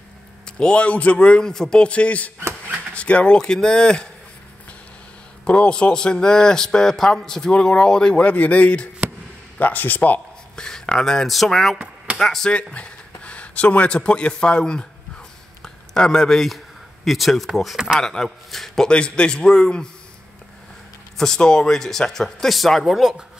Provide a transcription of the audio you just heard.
Loads of room for butties. Let's get a look in there. Put all sorts in there. Spare pants if you want to go on holiday, whatever you need. That's your spot. And then somehow, that's it. Somewhere to put your phone and maybe your toothbrush. I don't know. But there's room for storage, etc. This side one, look.